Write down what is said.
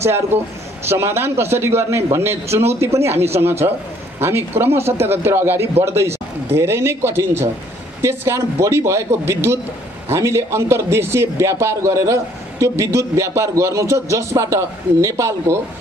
समस्याहरूको समाधान कसरी गर्ने भन्ने चुनौती पनि हामीसँग छ। हामी क्रमशः त्यतातिर अगाडि बढ्दैछ। धेरै नै कठिन छ। त्यसकारण बढी भएको विद्युत हामीले अन्तर्देशीय व्यापार गरेर त्यो विद्युत व्यापार गर्नु छ, जसबाट नेपालको।